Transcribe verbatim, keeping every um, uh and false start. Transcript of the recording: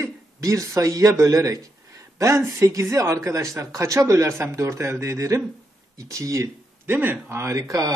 Bir sayıya bölerek. Ben sekizi arkadaşlar kaça bölersem dört elde ederim? ikiyi. Değil mi? Harika.